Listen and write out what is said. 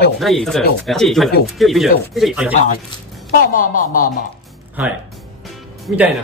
7、8、9、9、10、まあまあまあまあまあ。はい。みたいな。